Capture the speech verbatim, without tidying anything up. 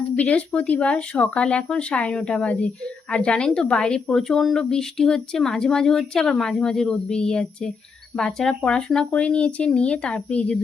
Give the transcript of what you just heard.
বৃহস্পতিবার সকাল এখন সাড়ে নটা বাজে। আর জানেন তো বাইরে প্রচণ্ড বৃষ্টি হচ্ছে, মাঝে মাঝে হচ্ছে, আবার মাঝে মাঝে রোদ বেরিয়ে যাচ্ছে। বাচ্চারা পড়াশোনা করে নিয়েছে, নিয়ে তারপরে এই যে।